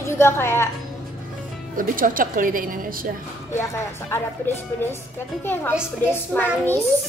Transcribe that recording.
Juga kayak lebih cocok ke lidah Indonesia. Ya kayak ada pedes-pedes, tapi kayak nggak pedes manis.